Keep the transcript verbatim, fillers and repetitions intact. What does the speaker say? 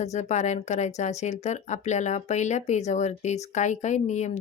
पारायण करायचं असेल तर आपल्याला पहिल्या पेजावरतीच काही काही नियम.